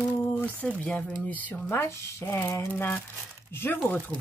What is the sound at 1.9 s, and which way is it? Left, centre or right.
Speech, left.